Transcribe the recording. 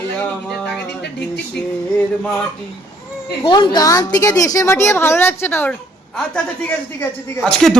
দেশের মাটি। কোন গান থেকে দেশের মাটি ভালো লাগছে না ওর। আচ্ছা আচ্ছা, ঠিক আছে ঠিক আছে ঠিক আছে। আজকে।